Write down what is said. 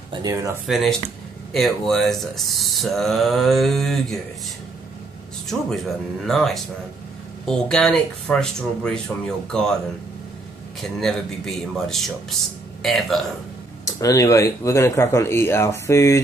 I knew when I finished. It was so good. Strawberries were nice, man. Organic, fresh strawberries from your garden can never be beaten by the shops. Ever. Anyway, we're going to crack on and eat our food.